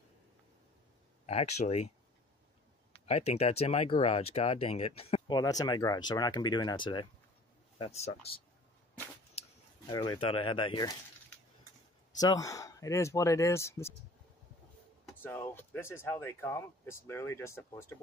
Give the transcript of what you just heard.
Actually, I think that's in my garage. God dang it. Well, that's in my garage, so we're not going to be doing that today. That sucks. I really thought I had that here. So, it is what it is. So, this is how they come. It's literally just a poster board.